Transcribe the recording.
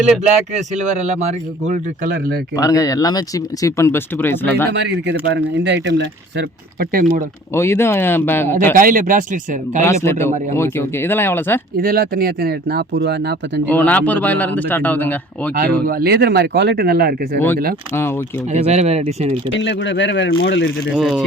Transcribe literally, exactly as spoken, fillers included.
இதுல black, silver எல்லாம் மாதிரி கோல்டு கலர்ல இருக்கு. பாருங்க, எல்லாமே cheap cheap and best ப்ரைஸில் தான். இந்த மாதிரி இருக்குது பாருங்க. இந்த ஐட்டம்ல சார், பட்டை மாடல். ஓ, இது அது கையில பிராஸ்லெட் சார், கையில போடுற மாதிரி. ஓகே ஓகே இதெல்லாம் எவ்வளோ சார்? இதெல்லாம் தனியா தனியா நாற்பது ரூபா, நாற்பத்தஞ்சு. ஓ, நாற்பது ரூபாயில இருந்து ஸ்டார்ட் ஆகுதுங்க. ஓகே. அறுபது ரூபா. லேதர் மாதிரி குவாலிட்டி நல்லா இருக்கு சார் இதுல. ஆ ஓகே ஓகே அது வேற வேற டிசைன் இருக்குது. இதுல கூட வேற வேற மாடல் இருக்குது சார்.